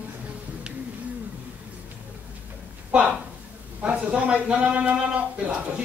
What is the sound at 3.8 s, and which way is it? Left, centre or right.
Speech, centre.